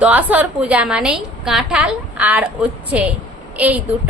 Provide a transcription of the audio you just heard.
দশহর পূজা মানেই কাঁঠাল আর উচ্ছে, এই দুটো।